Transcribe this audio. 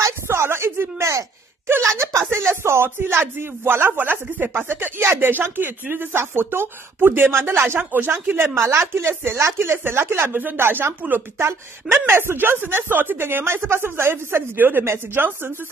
Mike sort, alors il dit, mais que l'année passée, il est sorti, il a dit, voilà, voilà ce qui s'est passé, qu'il y a des gens qui utilisent sa photo pour demander l'argent aux gens qu'il est malade, qu'il est cela, qu'il est cela, qu'il a besoin d'argent pour l'hôpital. Même Mercy Johnson est sorti dernièrement, je ne sais pas si vous avez vu cette vidéo de Mercy Johnson sur